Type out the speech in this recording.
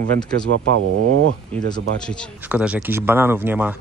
Wędkę złapało. O, idę zobaczyć. Szkoda, że jakichś bananów nie ma.